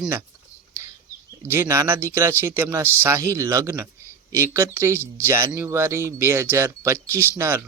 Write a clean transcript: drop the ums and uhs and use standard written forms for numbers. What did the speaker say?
જે નાના દીકરા છે તેમના શાહી લગ્ન 31 જાન્યુઆરી 2025ના.